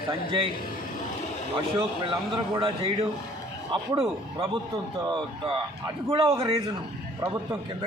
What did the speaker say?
సంజయ్, అశోక్ వీళ్ళందరూ కూడా చేయడం. అప్పుడు ప్రభుత్వంతో అది కూడా ఒక రీజను, ప్రభుత్వం కింద.